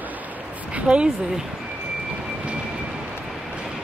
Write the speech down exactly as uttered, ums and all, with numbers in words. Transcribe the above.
It's crazy.